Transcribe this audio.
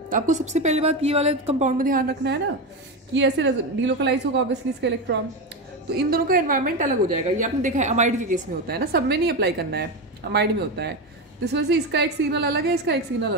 तो आपको सबसे पहली बात ये वाले कंपाउंड में ध्यान रखना है ना कि ऐसे डीलोकलाइज होगा ऑब्वियसली इसका इलेक्ट्रॉन, तो इन दोनों का एनवायरनमेंट अलग हो जाएगा। ये आपने देखा है अमाइड के केस में होता है ना, सब में नहीं अप्लाई करना है, अमाइड में होता है। तो इस वजह से इसका एक सिग्नल अलग है, इसका एक सिग्नल।